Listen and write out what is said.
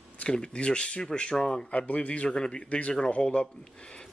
These are super strong. I believe these are going to hold up.